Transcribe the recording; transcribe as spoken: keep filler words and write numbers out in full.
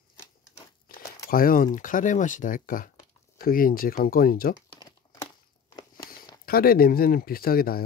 과연 카레 맛이 날까? 그게 이제 관건이죠. 카레 냄새는 비슷하게 나요.